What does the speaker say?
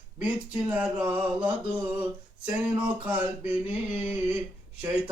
Bitkiler ağladı senin o kalbini. Şeytan.